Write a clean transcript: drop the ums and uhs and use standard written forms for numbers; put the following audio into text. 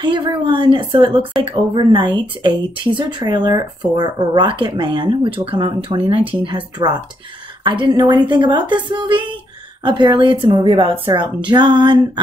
Hi everyone. So it looks like overnight a teaser trailer for Rocketman, which will come out in 2019, has dropped. I didn't know anything about this movie. Apparently it's a movie about Sir Elton John.